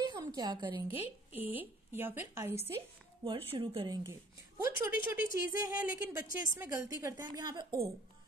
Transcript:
हम क्या करेंगे, ए या फिर आई से वर्ड शुरू करेंगे। बहुत छोटी छोटी चीजें हैं लेकिन बच्चे इसमें गलती करते हैं। अब यहाँ पे ओ।